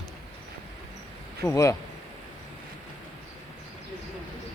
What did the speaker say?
그거 뭐야?